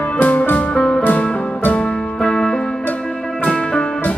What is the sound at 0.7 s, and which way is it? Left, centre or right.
Music, centre.